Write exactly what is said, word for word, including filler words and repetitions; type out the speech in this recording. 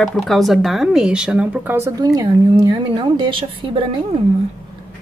Por causa da ameixa, não por causa do inhame. O inhame não deixa fibra nenhuma.